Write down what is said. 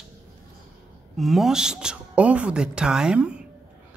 Most of the time.